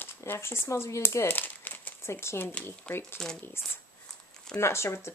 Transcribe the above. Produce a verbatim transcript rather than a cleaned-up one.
It actually smells really good. It's like candy, grape candies. I'm not sure what the